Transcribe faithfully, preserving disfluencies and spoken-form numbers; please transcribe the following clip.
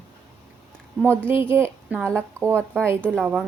ಮೊದಲಿಗೆ ನಾಲ್ಕು ಅಥವಾ ಐದು ಲವಂಗ.